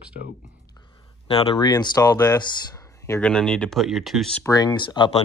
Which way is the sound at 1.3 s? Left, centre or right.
Centre.